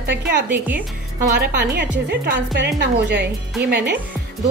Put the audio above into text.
तक कि आप देखिए हमारा पानी अच्छे से ट्रांसपेरेंट ना हो जाए। ये मैंने 2